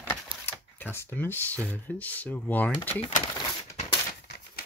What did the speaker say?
Customer service warranty.